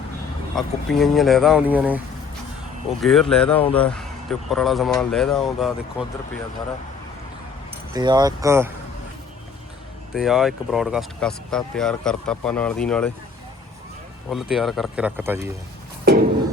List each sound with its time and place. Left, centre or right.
0.5 s speech: centre
3.0 s speech: centre
7.9 s speech: centre
10.2 s speech: centre
14.3 s speech: centre